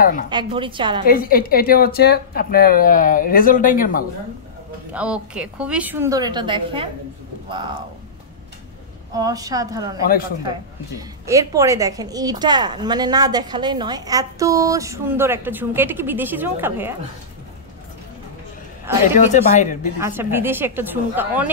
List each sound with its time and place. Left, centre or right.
0.3 s a woman's voice: centre
1.0 s speech: left
4.9 s a woman's voice: centre
9.1 s a woman's voice: centre
10.0 s speech: left
11.0 s a woman's voice: centre
19.1 s speech: centre
20.0 s a woman's voice: centre